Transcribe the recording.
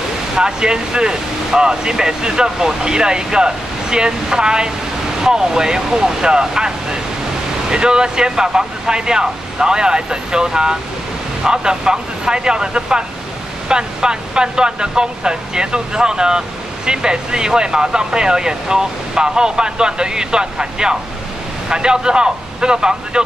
它先是新北市政府提了一个先拆后维护的案子，也就是说先把房子拆掉，然后要来整修它，然后等房子拆掉的这半段的工程结束之后呢，新北市议会马上配合演出，把后半段的预算砍掉，砍掉之后，这个房子就。